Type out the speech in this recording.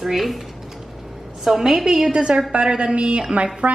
3. So maybe you deserve better than me, my friend.